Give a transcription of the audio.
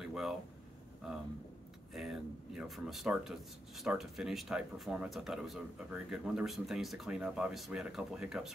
Well. And you know, from a start to finish type performance, I thought it was a very good one. There were some things to clean up. Obviously, we had a couple hiccups.